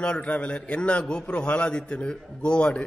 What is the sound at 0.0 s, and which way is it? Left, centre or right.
A man's voice, left.